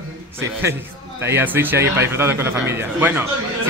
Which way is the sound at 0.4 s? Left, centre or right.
Centre.